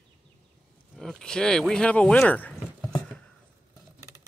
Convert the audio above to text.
Okay, we have a winner.